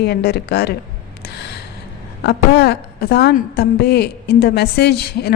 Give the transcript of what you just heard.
என்று இருக்கார். அப்போ தான் தம்பி இந்த மெசேஜ்.